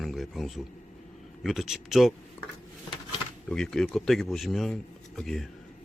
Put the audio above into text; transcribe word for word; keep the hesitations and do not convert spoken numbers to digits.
거예요. 방수. 이것도 직접 여기 껍데기 보시면 여기.